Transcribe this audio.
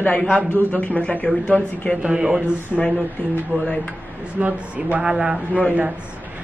That you have those documents like your return ticket and all those minor things, but like it's not a wahala for that.